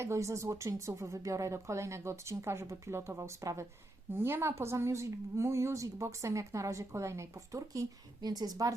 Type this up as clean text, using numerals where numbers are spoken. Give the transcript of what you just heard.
Kogoś ze złoczyńców wybiorę do kolejnego odcinka, żeby pilotował sprawy. Nie ma poza Music Boxem jak na razie kolejnej powtórki, więc jest bardzo.